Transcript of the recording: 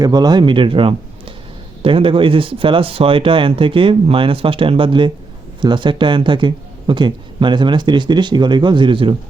বলা হয় middle term. তো এখন দেখো, এই যে প্লাস ছয়টা এন থেকে মাইনাস পাঁচটা এন বাদলে প্লাস একটা এন থাকে, ওকে? Minus minus 30 30 equal equal 0 0।